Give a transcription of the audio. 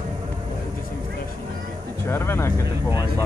To sa mi strašne ľúbi. Ty červené, keď to pomaly.